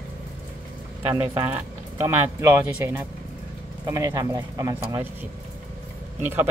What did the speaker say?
การไฟฟ้าก็มารอเฉยๆนะครับ ก็ไม่ได้ทำอะไรประมาณ240อันนี้เข้าไป